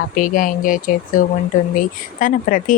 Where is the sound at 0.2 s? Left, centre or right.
Left.